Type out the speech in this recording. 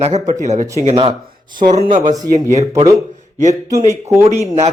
நகைப்பட்டியில வச்சீங்கன்னா சொர்ண வசியம் ஏற்படும். எத்துணை கோடி.